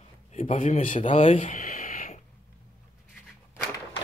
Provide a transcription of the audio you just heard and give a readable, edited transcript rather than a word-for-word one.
I bawimy się dalej.